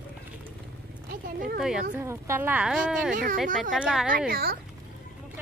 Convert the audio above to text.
Tôi giờ ta là ơi, nó phải ta là ơi.